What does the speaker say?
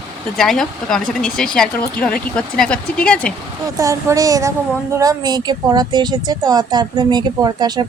তো যাই হোক, তো তোমাদের সাথে নিশ্চয়ই শেয়ার করবো কীভাবে কী করছি না করছি, ঠিক আছে। তো তারপরে দেখো বন্ধুরা, মেয়েকে পড়াতে এসেছে। তো তারপরে মেয়েকে পড়াতে আসার